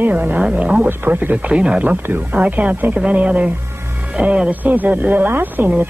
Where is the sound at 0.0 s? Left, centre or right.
Right.